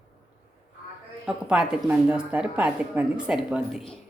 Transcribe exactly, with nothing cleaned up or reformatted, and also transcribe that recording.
ఒక పాతిక మంది వస్తారు, పాతిక మందికి సరిపోద్ది.